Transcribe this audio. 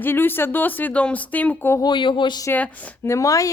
Ділюся досвідом з тим, кого його ще немає.